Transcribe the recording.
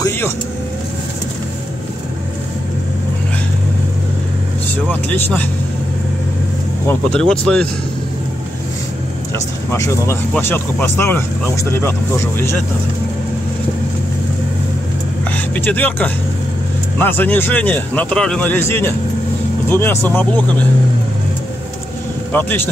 Ее. Все отлично. Вон патриот стоит. Сейчас машину на площадку поставлю, потому что ребятам тоже выезжать надо. Пятидверка на занижение, на травленной резине, с двумя самоблоками. Отлично.